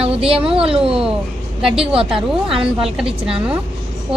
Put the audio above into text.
ఉదయము వాళ్ళు గడ్డికి పోతారు, ఆమెను పలకరించినాను.